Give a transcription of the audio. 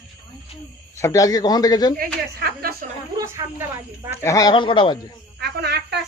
সাপটি আজকে কখন দেখেছেন? এই যে 7টার সময়, পুরো 7টা বাজে। হ্যাঁ, এখন কটা বাজে? এখন 8টা।